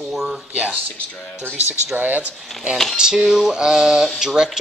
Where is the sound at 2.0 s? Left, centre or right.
Right.